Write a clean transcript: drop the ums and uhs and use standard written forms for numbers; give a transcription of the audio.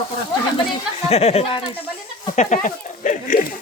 Nabalik na. Nabalik na.